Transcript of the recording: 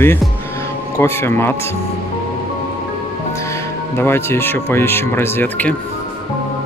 Кофемат. Давайте еще поищем розетки.